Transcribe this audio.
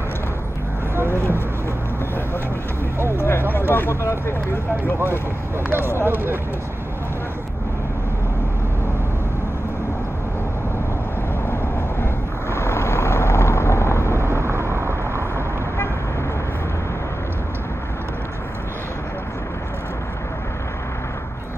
Fotoğraf çekmeyelim. Yok.